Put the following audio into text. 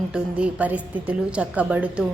ఉంటుంది. పరిస్థితులు చక్కబడుతూ.